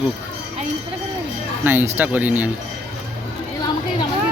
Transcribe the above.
না, ইনস্টা করিনি আমি। আমাকে।